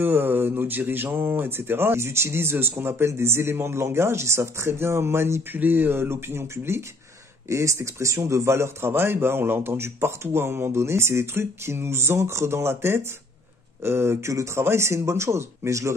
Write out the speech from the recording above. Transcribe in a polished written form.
Nos dirigeants, etc. Ils utilisent ce qu'on appelle des éléments de langage, ils savent très bien manipuler l'opinion publique. Et cette expression de valeur travail, ben, on l'a entendu partout à un moment donné. C'est des trucs qui nous ancrent dans la tête que le travail, c'est une bonne chose. Mais je le